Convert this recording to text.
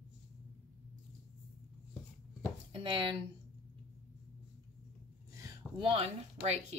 And then one right here.